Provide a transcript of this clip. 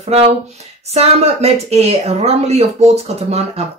Vrouw samen met een Ram, Leeuw of Boogschutter man.